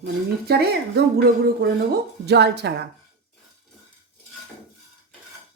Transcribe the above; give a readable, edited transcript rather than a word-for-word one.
মানে মিক্সচারে একদম গুঁড়ো গুঁড়ো করে নেবো জল ছাড়া।